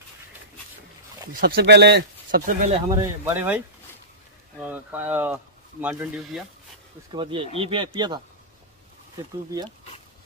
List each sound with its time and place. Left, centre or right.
1.3 s speech: right
2.9 s speech: centre
7.1 s speech: centre